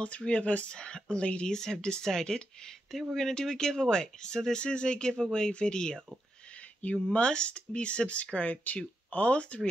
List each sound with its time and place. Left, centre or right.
0.0 s speech: left
7.1 s speech: left